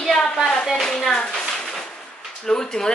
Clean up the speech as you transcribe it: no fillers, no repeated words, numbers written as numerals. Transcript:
Y ya para terminar, lo último de